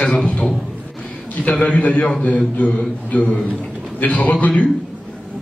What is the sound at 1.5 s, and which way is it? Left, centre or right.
A man's voice, left.